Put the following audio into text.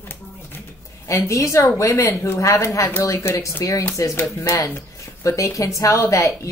And these are women who haven't had really good experiences with men, but they can tell that